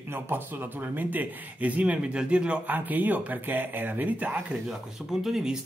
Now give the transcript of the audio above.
Non posso naturalmente esimermi dal dirlo anche io, perché è la verità, credo da questo punto di vista.